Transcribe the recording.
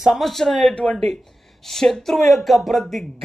సమస్యలు అనేటువంటి శత్రువు యొక్క ప్రతి.